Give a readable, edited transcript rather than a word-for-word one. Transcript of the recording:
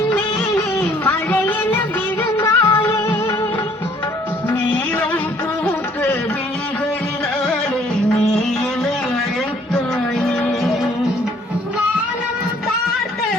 மேலே மழையென விழுந்தாயே. நீலம் பூத்த விழிகளினாலே நீ என்னை அழைத்தாயே. வானம் பார்த்த.